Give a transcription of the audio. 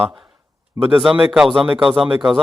Będę zamykał, zamykał, zamykał,